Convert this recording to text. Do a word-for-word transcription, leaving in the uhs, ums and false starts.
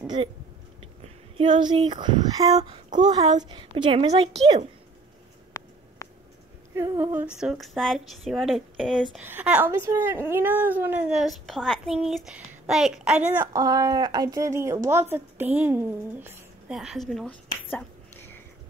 You'll see how cool house for jammers like you. Oh, I'm so excited to see what it is. I always want to, you know, it was one of those plot thingies. Like, I did the art, I did the lots of things. That has been awesome. So.